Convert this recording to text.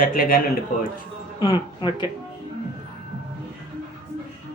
అట్లే కానీ ఉండిపోవచ్చు. ఓకే.